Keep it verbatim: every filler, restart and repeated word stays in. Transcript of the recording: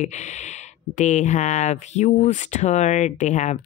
They have used her, they have